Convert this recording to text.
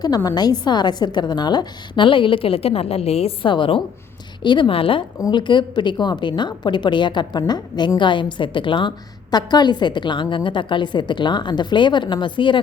நம்ம நைஸாக அரைச்சிருக்கிறதுனால நல்லா இழுக்க இழுக்க நல்லா லேசாக வரும். இது மேலே உங்களுக்கு பிடிக்கும் அப்படின்னா பொடி பொடியாக கட் பண்ண வெங்காயம் சேர்த்துக்கலாம், தக்காளி சேர்த்துக்கலாம். அங்கங்கே தக்காளி சேர்த்துக்கலாம். அந்த ஃப்ளேவர் நம்ம சீரகம்.